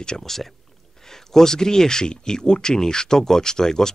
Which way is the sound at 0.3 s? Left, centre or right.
Centre.